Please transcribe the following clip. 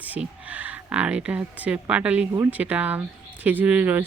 আর এটা হচ্ছে পাটালি গুড়, যেটা খেজুরের রস।